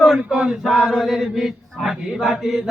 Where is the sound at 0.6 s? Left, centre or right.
Centre.